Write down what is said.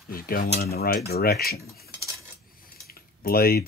is going in the right direction. Blade